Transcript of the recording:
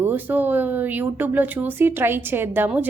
So యూట్యూబ్లో చూసి try చేద్దాము.